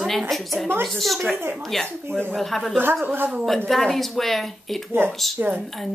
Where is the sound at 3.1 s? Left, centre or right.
Right.